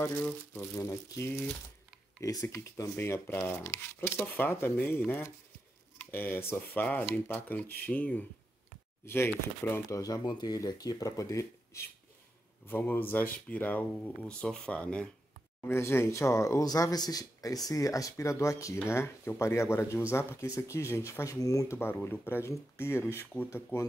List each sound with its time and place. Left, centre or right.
0.0 s speech: left
0.8 s speech: left
3.0 s speech: left
9.0 s speech: left
9.9 s speech: left
10.2 s speech: left
12.6 s speech: left
15.7 s speech: left
21.7 s speech: left